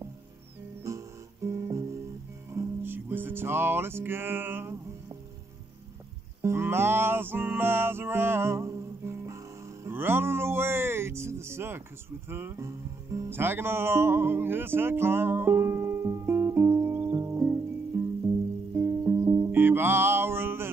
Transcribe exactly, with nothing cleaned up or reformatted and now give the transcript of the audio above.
She was the tallest girl for miles and miles around, running away to the circus with her, tagging along as her clown. If I were a little